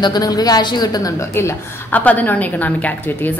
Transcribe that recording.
ഇതൊക്കെ നിങ്ങൾക്ക് ക്യാഷ് കിട്ടുന്നുണ്ടോ? ഇല്ല. അപ്പോൾ അത് non economic activities.